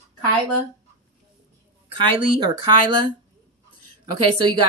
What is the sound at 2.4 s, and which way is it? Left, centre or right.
Speech, centre.